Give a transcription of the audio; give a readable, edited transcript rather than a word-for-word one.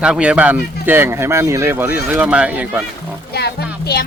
ทางผู้ใหญ่บ้านแจ้งให้มานี่เลยบอกหรือว่ามาเองก่อนอ๋อ จ้ะเพิ่นเตรียม